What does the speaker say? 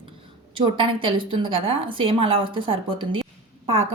చూడటానికి తెలుస్తుంది కదా, సేమ్ అలా వస్తే సరిపోతుంది. పాకం.